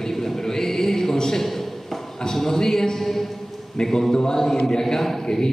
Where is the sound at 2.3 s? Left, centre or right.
Centre.